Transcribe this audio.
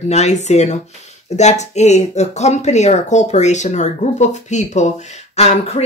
Recognizing that a company or a corporation or a group of people.